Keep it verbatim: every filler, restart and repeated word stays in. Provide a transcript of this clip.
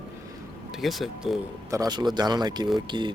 ঠিক আছে? তো তারা আসলে জানে না কীভাবে কি।